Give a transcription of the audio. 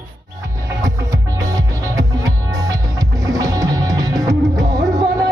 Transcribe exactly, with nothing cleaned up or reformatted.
ঘর।